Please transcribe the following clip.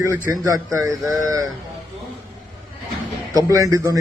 Change ಆಗ್ತಾ ಇದೆ. Complaint ಇದ್ದವನಿಗೆ.